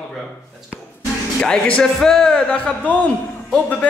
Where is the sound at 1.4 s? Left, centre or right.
Centre.